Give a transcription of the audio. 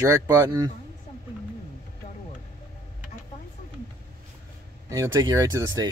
Direct button, and it'll take you right to the station.